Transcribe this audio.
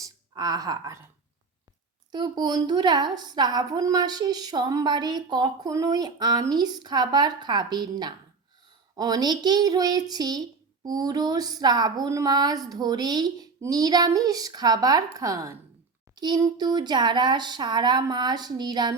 আহার। তো বন্ধুরা, শ্রাবণ মাসের সোমবারে কখনোই আমিষ খাবার খাবেন না। অনেকেই রয়েছে পুরো শ্রাবণ মাস ধরেই নিরামিষ খাবার খান, কিন্তু যারা সারা মাস নিরামিষ।